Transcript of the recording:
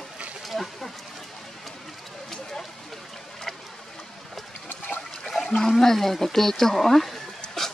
មកលើតែគេចុះអស់។